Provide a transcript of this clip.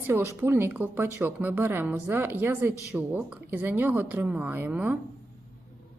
Шпульний ковпачок ми беремо за язичок і за нього тримаємо.